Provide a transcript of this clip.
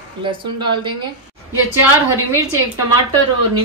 लहसुन डाल देंगे। ये 4 हरी मिर्च, 1 टमाटर और।